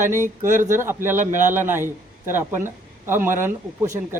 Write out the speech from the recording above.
आणि कर जर आपल्याला मिळाला नाही तर आपण अमरण उपोषण.